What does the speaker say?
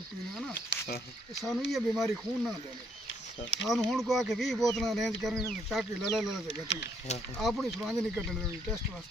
پینا نا، تے سانوں ایہہ بیماری خون نہ دیندے۔ سانوں ہن کوئی آکھے 20 بوتلاں ارینج کرنی نیں، چک کے لے لے لے تے گھتی۔ اپنی سرنج نہیں کڈھن دینی ٹیسٹ واسطے۔